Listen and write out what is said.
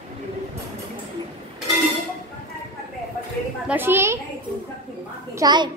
दर्शी चाय।